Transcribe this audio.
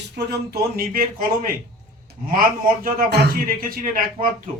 পর্যন্ত নিবের কলমে মান মর্যাদা বাঁচিয়ে রেখেছিলেন একমাত্র।